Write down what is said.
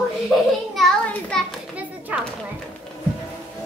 No, it's just a chocolate.